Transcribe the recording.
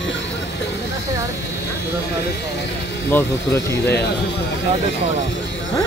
बहुत खूबसूरत चीज़ है यार। 16.5।